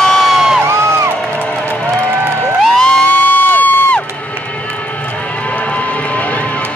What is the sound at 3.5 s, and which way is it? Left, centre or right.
Crowd, left.